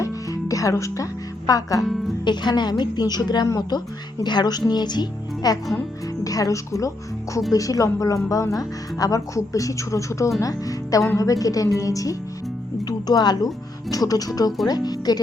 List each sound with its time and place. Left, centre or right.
0.0 s music: left
1.5 s a woman's voice: left
2.2 s a woman's voice: left
6.2 s a woman's voice: left
12.8 s music: left
13.9 s a woman's voice: left